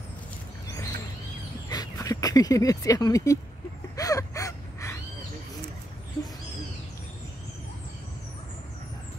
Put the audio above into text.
Porque viene hacia mí.